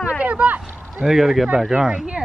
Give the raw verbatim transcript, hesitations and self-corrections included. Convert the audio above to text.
Look at her butt. Now you gotta get back on.